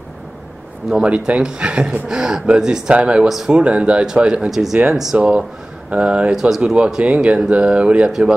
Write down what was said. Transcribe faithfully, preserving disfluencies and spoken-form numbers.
Normally tank, but this time I was full and I tried until the end. So uh, it was good working and uh, really happy about.